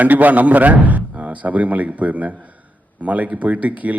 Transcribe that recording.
கண்டிப்பாக நம்புகிறேன். சபரிமலைக்கு போயிருந்தேன். மலைக்கு போயிட்டு கீழே.